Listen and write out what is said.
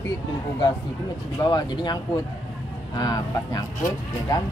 Tapi dumpu gas itu masih di bawah, jadi nyangkut. Nah, pas nyangkut, ya kan.